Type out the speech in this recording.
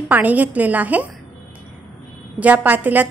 पाणी घेतलेलं आहे. ज्या पातेल्यात